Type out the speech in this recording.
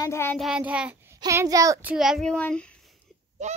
Hands out to everyone.